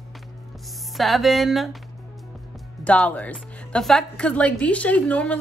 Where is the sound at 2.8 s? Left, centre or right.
Centre.